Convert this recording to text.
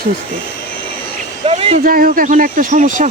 সুস্থ। তো যাই হোক, এখন একটা সমস্যা।